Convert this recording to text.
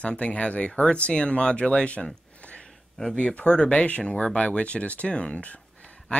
Something has a Hertzian modulation. It would be a perturbation whereby which it is tuned. I